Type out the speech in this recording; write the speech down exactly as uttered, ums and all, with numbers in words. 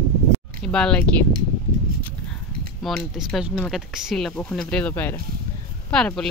Η μπάλα εκεί. Μόνοι της παίζουν με κάτι ξύλα που έχουν βρει εδώ πέρα. Πάρα πολύ.